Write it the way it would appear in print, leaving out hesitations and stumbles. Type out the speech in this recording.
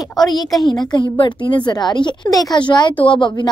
और ये कहीं ना कहीं बढ़ती नजर आ रही है। देखा जाए तो अब